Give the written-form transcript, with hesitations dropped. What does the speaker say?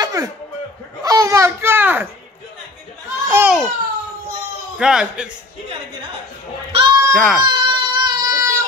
Happened? Oh my God! Oh! Guys, it's... You gotta get up. Guys.